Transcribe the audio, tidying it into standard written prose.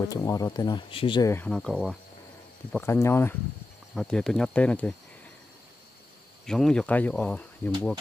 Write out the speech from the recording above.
Chúng ở đó tên nó xí rể nó cậu à thì bắt cá nhau này và thì tôi nhớ tên là chị giống như cái ở dùng bùa.